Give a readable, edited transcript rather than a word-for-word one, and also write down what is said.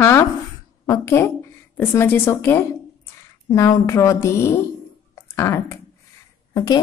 Half. Okay, this much is okay. Now draw the arc. Okay.